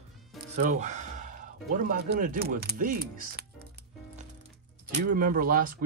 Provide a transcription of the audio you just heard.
So, what am I gonna do with these? Do you remember last week?